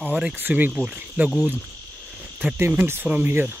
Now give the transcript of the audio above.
और एक swimming pool lagoon 30 minutes from here.